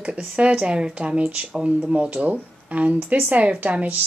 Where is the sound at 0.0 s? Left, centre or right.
Right.